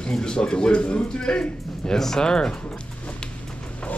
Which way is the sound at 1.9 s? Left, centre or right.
Centre.